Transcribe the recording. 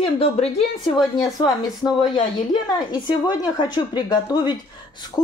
Всем добрый день! Сегодня с вами снова я, Елена, и сегодня хочу приготовить